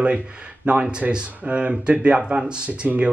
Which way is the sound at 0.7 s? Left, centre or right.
Right.